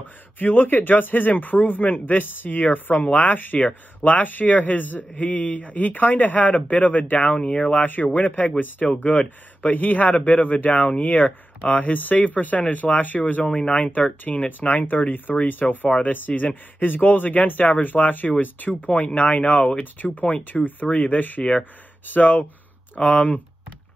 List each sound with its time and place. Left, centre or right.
0.4 s a man's voice: left
7.3 s speech: left
7.7 s a man's voice: left
13.5 s a man's voice: left
19.1 s speech: left
20.3 s a man's voice: left
22.9 s speech: left